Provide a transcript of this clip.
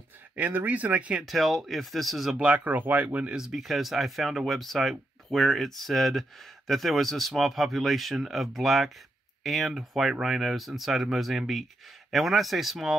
And the reason I can't tell if this is a black or a white one is because I found a website where it said that there was a small population of black and white rhinos inside of Mozambique. And when I say small,